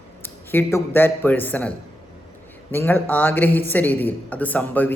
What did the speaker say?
He took that personal. നിങ്ങൾ ആഗ്രഹിച്ച രീതിയിൽ അത് സംഭവിച്ചില്ല.